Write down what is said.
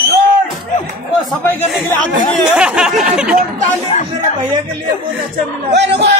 वो सफाई करने के लिए आदमी नहीं है। मेरा भैया के लिए बहुत अच्छा मिला।